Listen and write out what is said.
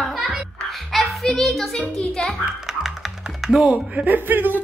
È finito, sentite? No, è finito.